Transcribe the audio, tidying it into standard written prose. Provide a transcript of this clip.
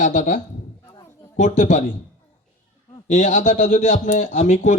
আদাটা করতে পারি। এই আদাটা যদি আমি করি।